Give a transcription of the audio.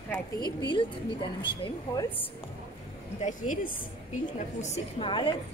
3D-Bild mit einem Schwemmholz. Und da ich jedes Bild nach Musik male,